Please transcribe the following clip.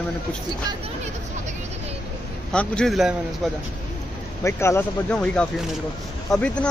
मैंने कुछ भी। हाँ कुछ नहीं दिलाया मैंने उसको। आजा भाई, काला सा बच जाऊँ वही काफ़ी है मेरे को। अभी इतना।